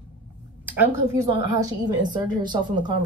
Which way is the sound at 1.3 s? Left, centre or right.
Centre.